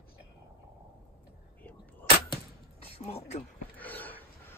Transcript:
Smoked him.